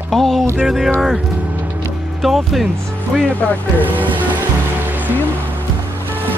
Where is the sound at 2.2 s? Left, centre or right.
Centre.